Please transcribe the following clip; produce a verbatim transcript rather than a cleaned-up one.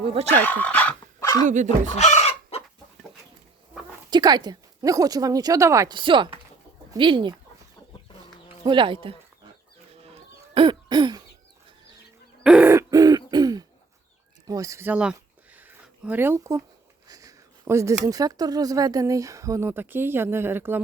Вибачайте, любі друзі. Тікайте, не хочу вам нічого давати. Все, вільні. Гуляйте. Ось взяла горілку. Ось дезінфектор розведений. Воно такий, я не рекламую.